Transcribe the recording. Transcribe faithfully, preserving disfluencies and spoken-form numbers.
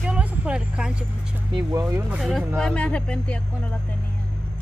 Yo lo hice por el canche, mucho. Mi huevo, yo no te dije nada. Pero después Me arrepentía cuando la tenía.